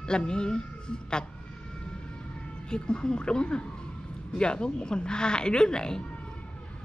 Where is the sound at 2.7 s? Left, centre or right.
Left.